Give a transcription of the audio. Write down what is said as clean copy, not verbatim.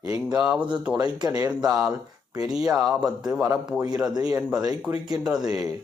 எங்காவது தொலைக்க நேர்ந்தால் பெரிய ஆபத்து வரப்போகிறது என்பதை குறிக்கின்றது.